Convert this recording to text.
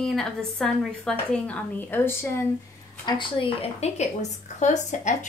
Of the sun reflecting on the ocean. Actually, I think it was close to